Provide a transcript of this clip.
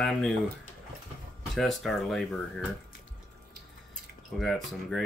Time to test our labor here. We got some gray.